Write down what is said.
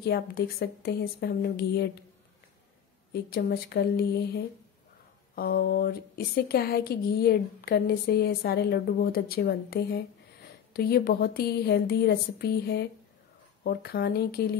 कि आप देख सकते हैं इसमें हमने घी ऐड 1 चम्मच कर लिए हैं। और इससे क्या है कि घी ऐड करने से ये सारे लड्डू बहुत अच्छे बनते हैं। तो ये बहुत ही हेल्दी रेसिपी है और खाने के लिए।